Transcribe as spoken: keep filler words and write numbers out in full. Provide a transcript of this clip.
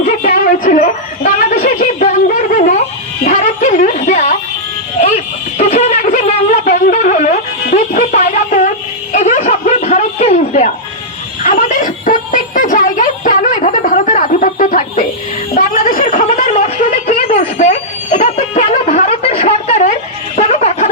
সুযোগ দেওয়া হয়েছিল। বাংলাদেশের যে বন্দরগুলো ভারতকে লিজ দেওয়া, এই কিছুদিন আগে যে মংলা বন্দর হলো, ডিপসি পায়রা পোর্ট, এগুলো সবগুলো ভারতকে লিজ দেওয়া। আমাদের প্রত্যেকটা জায়গায় কেন এভাবে ভারতের আধিপত্য থাকবে? বাংলাদেশের ক্ষমতার মসনদে কে বসবে, এটা তো কেন ভারতের সরকারের কোনো কথা।